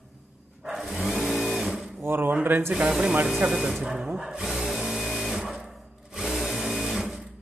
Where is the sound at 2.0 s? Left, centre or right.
Right.